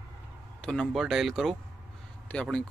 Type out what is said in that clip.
तो number dial करो ते अपनी।